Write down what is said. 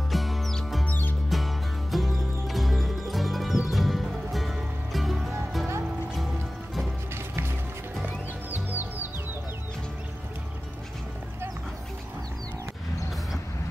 (no speech)